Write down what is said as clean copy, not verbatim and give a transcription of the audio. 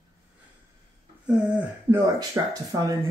No extractor fan in